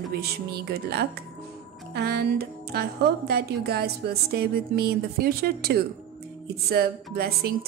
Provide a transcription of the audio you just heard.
Wish me good luck. And I hope that you guys will stay with me in the future too. It's a blessing.